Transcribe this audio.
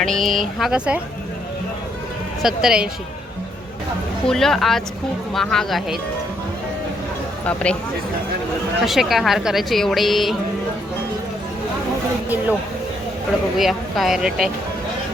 आणि हा कसा आहे? 70-80. फुलं आज खूप महाग आहेत. बापरे, कसे काय हार करायचे एवढे किलो? इकडे बघूया काय रेट आहे.